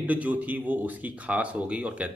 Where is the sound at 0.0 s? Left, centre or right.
Right.